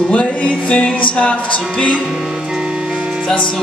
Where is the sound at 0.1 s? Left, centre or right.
Left.